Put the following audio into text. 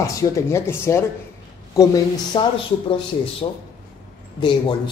Tenía que ser comenzar su proceso de evolución.